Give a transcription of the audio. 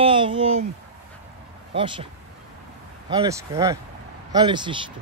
Vom. Așa. Ales că, hai. Ales și tu.